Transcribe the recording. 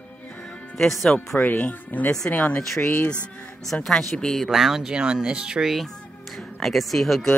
They're so pretty. And they're sitting on the trees. Sometimes she'd be lounging on this tree. I could see her good.